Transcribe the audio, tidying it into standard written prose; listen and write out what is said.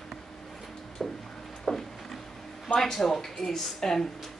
My talk is